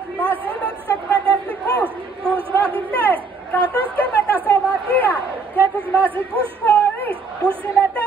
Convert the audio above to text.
Μαζί με τους εκπαιδευτικούς, τους μαθητές, καθώς και με τα σωματεία και τους μαζικούς φορείς που συμμετέχουν.